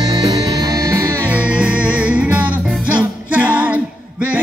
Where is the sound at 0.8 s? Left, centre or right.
Right.